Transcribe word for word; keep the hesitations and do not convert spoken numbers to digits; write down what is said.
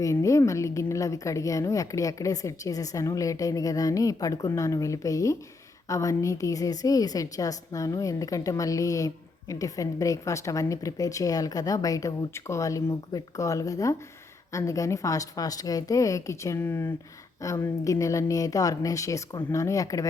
అయింది. మళ్ళీ గిన్నెలు అవి కడిగాను, ఎక్కడి ఎక్కడే సెట్ చేసేసాను. లేట్ అయింది కదా అని పడుకున్నాను వెళ్ళిపోయి. అవన్నీ తీసేసి సెట్ చేస్తున్నాను, ఎందుకంటే మళ్ళీ టిఫిన్ బ్రేక్ఫాస్ట్ అవన్నీ ప్రిపేర్ చేయాలి కదా, బయట ఊడ్చుకోవాలి, ముగ్గు పెట్టుకోవాలి కదా. అందుకని ఫాస్ట్ ఫాస్ట్గా అయితే కిచెన్ గిన్నెలన్నీ అయితే ఆర్గనైజ్ చేసుకుంటున్నాను. ఎక్కడ.